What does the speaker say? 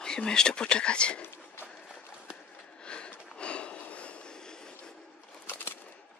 Musimy jeszcze poczekać.